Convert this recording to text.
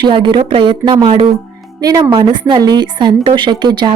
ಖುಷಿಯಾಗಿರೋ ಪ್ರಯತ್ನ ಮಾಡು. ನಿನ್ನ ಮನಸ್ಸಿನಲ್ಲಿ ಸಂತೋಷಕ್ಕೆ ಜಾಗ.